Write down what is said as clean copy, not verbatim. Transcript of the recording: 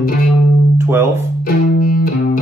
12.